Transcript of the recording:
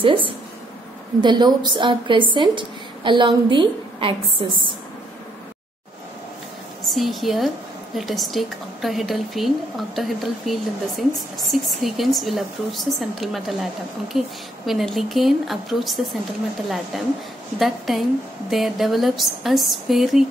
The lobes are present along the axis. See here, let us take octahedral field. Octahedral field in the sense 6 ligands will approach the central metal atom. Okay, when a ligand approaches the central metal atom, that time there develops a spherical